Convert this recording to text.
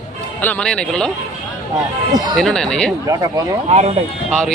అన్న మనయేనా ఈ పిల్లలు? ఎన్ని ఉన్నాయన్న ఇవి? ఆరు ఉంటాయి. ఆరు.